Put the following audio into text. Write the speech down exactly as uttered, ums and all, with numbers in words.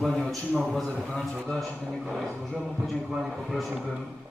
Otrzymał. Władza wykonawcza udała się do niego i złożyła mu podziękowanie. Poprosiłbym.